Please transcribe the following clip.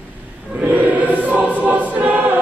Христос воскресе!